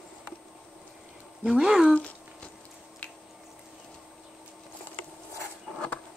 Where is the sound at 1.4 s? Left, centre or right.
Centre.